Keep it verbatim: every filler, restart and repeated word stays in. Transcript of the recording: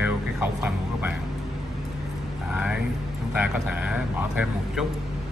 Theo cái khẩu phần của các bạn. Đấy, chúng ta có thể bỏ thêm một chút.